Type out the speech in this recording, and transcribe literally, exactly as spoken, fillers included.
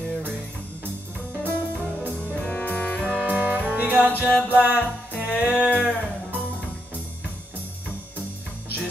He got jet black hair.